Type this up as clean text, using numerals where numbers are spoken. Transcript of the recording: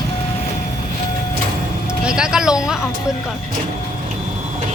เฮ้ยก็ลงแล้วเอาขึ้นก่อน